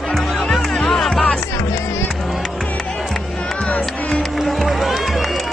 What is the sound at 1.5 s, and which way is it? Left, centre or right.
Music, left.